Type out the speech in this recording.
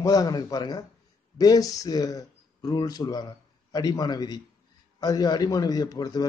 9ஆம் கணக்கு பாருங்கள். பேஸ் ரூல் சொல்லுவாங்க, அடிமான விதி. அது அடிமான விதியை பொறுத்த.